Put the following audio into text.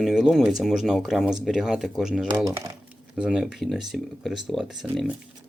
Не виломується, можна окремо зберігати кожне жало за необхідності користуватися ними.